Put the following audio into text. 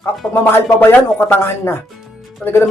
Pagmamahal pa ba yan o katangahan na? Talaga.